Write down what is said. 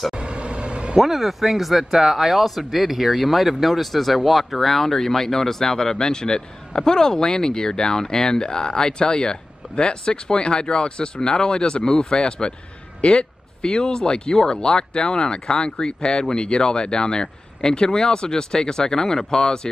One of the things that I also did here, you might have noticed as I walked around, or you might notice now that I've mentioned it, I put all the landing gear down, and I tell you, that 6-point hydraulic system, not only does it move fast, but it feels like you are locked down on a concrete pad when you get all that down there. And can we also just take a second? I'm going to pause here.